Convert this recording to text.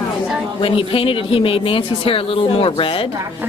When he painted it, he made Nancy's hair a little more red.